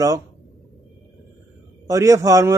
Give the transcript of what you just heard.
और ये फार्मूला।